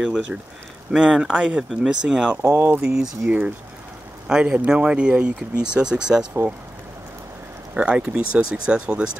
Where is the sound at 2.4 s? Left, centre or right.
Right.